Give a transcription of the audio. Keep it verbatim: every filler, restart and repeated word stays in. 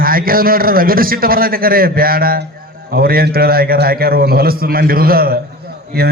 ಹಾಕ್ಯದ ನೋಡ್ರಿ, ರಗಡು ಸಿಟ್ಟು ಬರ್ತೈತಿ ಕರೆ. ಬ್ಯಾಡ, ಅವ್ರ ಏನ್ ತಿಳಿದ ಹಾಕ್ಯಾರ ಹಾಕ್ಯಾರ, ಒಂದು ಹೊಲಸು ಮಂದಿ ಇರುದ ಅದ.